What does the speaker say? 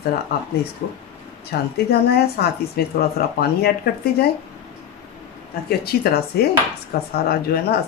तरह आपने इसको छानते जाना है, साथ ही इसमें थोड़ा थोड़ा पानी ऐड करते जाएं ताकि अच्छी तरह से इसका सारा जो है ना।